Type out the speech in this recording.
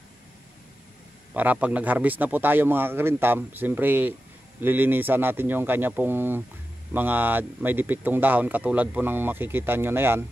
Para pag nag-harvest na po tayo mga ka-Green Thumb, siyempre lilinisan natin yung kanya pong mga may depektong dahon katulad po ng makikita nyo na yan.